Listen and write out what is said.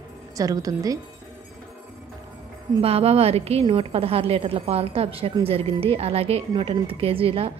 జరుగుతుంది. బాబావారికి 116 లీటర్ల పాలతో అభిషేకం జరిగింది. అలాగే 108 కేజీల